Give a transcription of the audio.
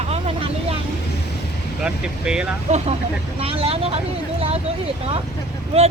อ้อมมานานหรือยัง เกิน10 ปีแล้ว นานแล้วนะคะพี่ซื้อแล้วซื้ออีกเนาะเมื่อ